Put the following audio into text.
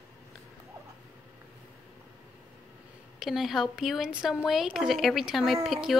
Can I help you in some way? Because every time I pick you